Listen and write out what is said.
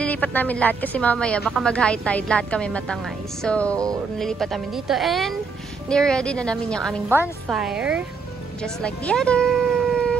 Nilipat namin lahat kasi mamaya baka mag-high tide, lahat kami matangay. So, nilipat namin dito and niready na namin yung aming bonfire. Just like the other.